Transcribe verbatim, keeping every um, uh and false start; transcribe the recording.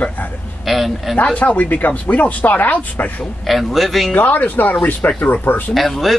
At it. And, and That's how we become. We don't start out special. And living. God is not a respecter of persons. And living.